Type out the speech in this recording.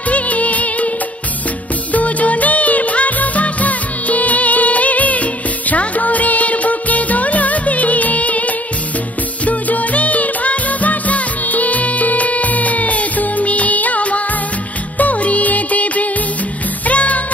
দিয়ে, দুজনের ভালোবাসা নিয়ে সাগরের বুকে দোলা দিয়ে, দুজনের ভালোবাসা নিয়ে তুমি আমায় পরিয়ে দেবে।